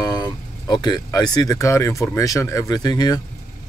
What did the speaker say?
Okay, I see the car information, everything here.